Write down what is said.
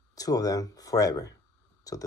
Two of them forever. So the